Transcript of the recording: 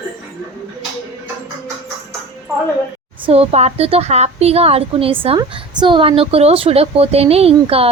So పార్థుతో హ్యాపీగా ఆడుకునేసాం. So వాడిని ఒక రోజు చూడకపోతేనే ఇంకా.